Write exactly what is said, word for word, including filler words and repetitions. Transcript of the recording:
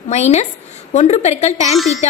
Minus ஒன்று பெருக்கல் tan theta.